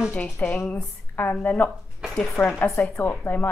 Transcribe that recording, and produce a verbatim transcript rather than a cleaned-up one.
Do things and they're not different as they thought they might.